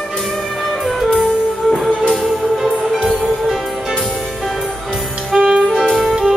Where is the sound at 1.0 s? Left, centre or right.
Centre.